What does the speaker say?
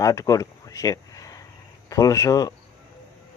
నాటుకోడి పులుసు.